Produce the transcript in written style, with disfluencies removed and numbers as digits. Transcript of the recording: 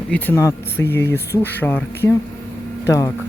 І ціна цієї сушарки. Так.